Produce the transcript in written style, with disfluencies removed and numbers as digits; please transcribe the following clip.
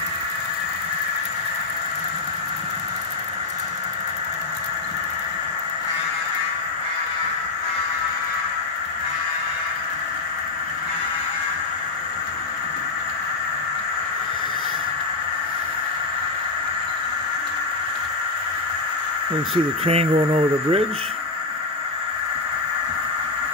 You can see the train going over the bridge.